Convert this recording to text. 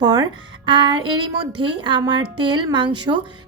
পর। আর এরই মধ্যেই আমার তেল মাংস।